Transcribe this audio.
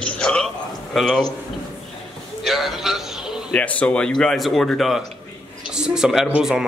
Hello? Hello? Yeah, who's this? Yeah, so you guys ordered some edibles on